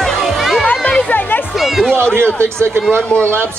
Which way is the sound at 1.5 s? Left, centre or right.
Centre.